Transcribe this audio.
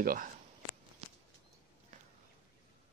个。